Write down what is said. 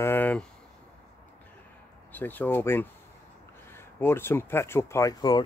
So it's all been, ordered some petrol pipe for it.